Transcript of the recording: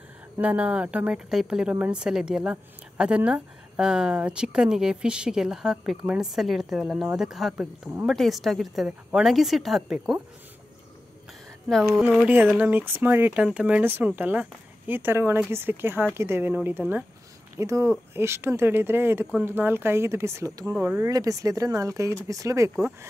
ನಾನು ಟೊಮೆಟೊ ಟೈಪಲ್ಲಿರೋ ಮೆಣಸೆಲ್ಲ ಇದೆಯಲ್ಲ, ಅದನ್ನು ಚಿಕನ್ನಿಗೆ ಫಿಶ್ಶಿಗೆಲ್ಲ ಹಾಕಬೇಕು. ಮೆಣಸಲ್ಲಿ ಇರ್ತೇವಲ್ಲ ನಾವು, ಅದಕ್ಕೆ ಹಾಕಬೇಕು. ತುಂಬ ಟೇಸ್ಟಾಗಿರ್ತದೆ. ಒಣಗಿಸಿಟ್ಟು ಹಾಕಬೇಕು. ನಾವು ನೋಡಿ ಅದನ್ನು ಮಿಕ್ಸ್ ಮಾಡಿಟ್ಟಂಥ ಮೆಣಸು ಉಂಟಲ್ಲ, ಈ ಥರ ಒಣಗಿಸಲಿಕ್ಕೆ ಹಾಕಿದ್ದೇವೆ ನೋಡಿ ಇದನ್ನು. ಇದು ಎಷ್ಟು ಅಂತ ಹೇಳಿದರೆ ಇದಕ್ಕೊಂದು 4-5 ಬಿಸಿಲು, ತುಂಬ ಒಳ್ಳೆ ಬಿಸಿಲಿದ್ರೆ 4-5 ಬಿಸಿಲು ಬೇಕು.